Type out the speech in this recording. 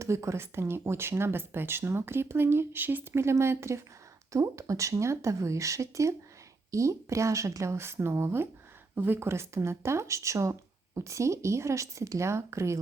Використані очі на безпечному кріпленні 6 мм, тут оченята вишиті і пряжа для основи використана та, що у цій іграшці для крил.